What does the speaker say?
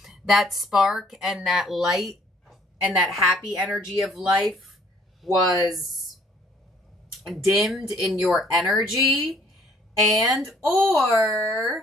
That spark and that light and that happy energy of life was dimmed in your energy, and or